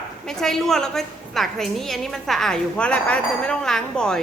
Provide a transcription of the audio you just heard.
ไม่ใช่ลวกแล้วก็ตักใส่นี่ อันนี้มันสะอาดอยู่เพราะอะไรป้าจะไม่ต้องล้างบ่อย